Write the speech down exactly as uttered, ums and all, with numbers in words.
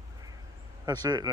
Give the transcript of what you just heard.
That's it.